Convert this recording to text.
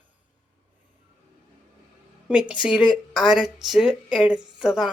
മിക്സിയിൽ അരച്ച് എടുത്തതാണ്.